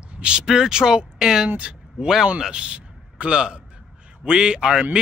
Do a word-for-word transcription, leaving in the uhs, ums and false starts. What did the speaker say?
Spiritual and Wellness Club. We are